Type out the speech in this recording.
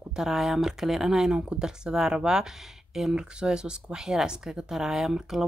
Ku darayaa marka liin dhanaan inaan ku darsadaa rabaa. Marka soya sauce wax yara iskaga darayaa marka.